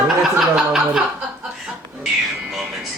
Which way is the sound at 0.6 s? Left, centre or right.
Centre.